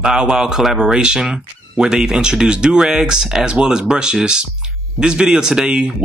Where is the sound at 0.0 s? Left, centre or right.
Centre.